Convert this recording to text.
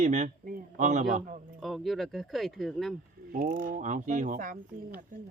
นี่ไหม แม่น ออกแล้วบ่ ออกอยู่แล้วก็เคยถืกนำ โอ้ เอา 46 สามสี่งวดขึ้น